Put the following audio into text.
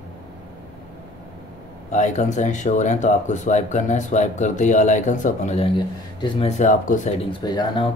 Icons and show हो रहे हैं तो आपको स्वाइप करना है। स्वाइप करते ही all icons open हो जाएंगे, जिसमें से आपको सेटिंग्स पे जाना।